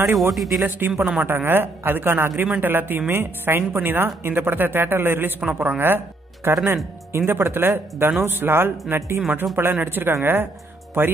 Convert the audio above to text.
முன்னாடி ஓடிடியில் ஸ்ட்ரீம் பண்ண மாட்டாங்க. அதுக்கான அக்ரிமெண்ட் எல்லாத்தையுமே சைன் பண்ணி தான் இந்த படத்தை தேட்டரில் ரிலீஸ் பண்ண போகிறாங்க. கர்ணன் இந்த படத்தில் தனுஷ், லால், நட்டி மற்றும் பலர் நடிச்சிருக்காங்க.